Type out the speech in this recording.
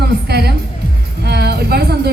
നമസ്കാരം. ഒരുപാട് സന്തോഷം.